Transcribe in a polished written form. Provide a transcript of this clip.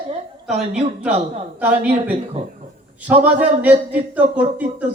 তারা নিউট্রাল, তারা নিরপেক্ষ। সমাজের নেতৃত্ব কর্তৃত্ব।